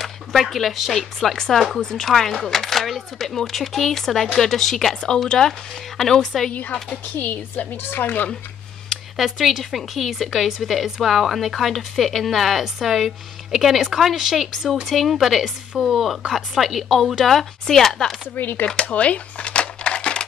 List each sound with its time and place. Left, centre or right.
0.0 s a woman's voice: centre
1.8 s a woman's voice: centre
2.0 s speech: centre
7.2 s a woman's voice: left
7.7 s speech: left
9.2 s a woman's voice: centre
18.3 s a woman's voice: left
18.9 s a sound: left